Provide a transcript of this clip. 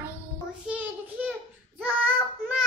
उशीर झोप.